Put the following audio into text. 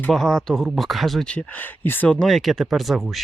Багато, грубо кажучи, і все одно яке тепер загущення.